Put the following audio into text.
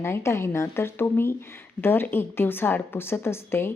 Granite आहे ना, तर तो मी दर एक दिवसाआड पुसत असते.